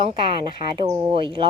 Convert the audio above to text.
ต้องการนะคะ โดย